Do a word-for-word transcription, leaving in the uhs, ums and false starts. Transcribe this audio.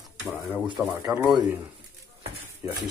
Bueno, a mí me gusta marcarlo y, y así.